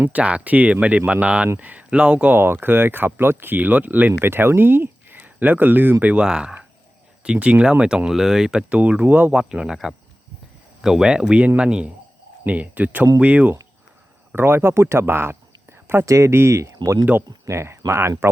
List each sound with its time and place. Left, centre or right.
0.1 s speech: right
2.3 s speech: right
4.2 s speech: right
6.2 s speech: centre
8.7 s speech: right
9.3 s speech: centre
10.8 s speech: centre
14.3 s speech: right
16.0 s speech: right
16.3 s speech: right
16.7 s speech: right
17.5 s speech: right